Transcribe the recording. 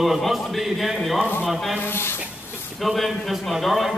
As once to be again in the arms of my family. Till then, kiss my darling.